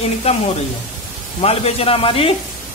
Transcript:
Income हो रही है। माल बेचना हमारी।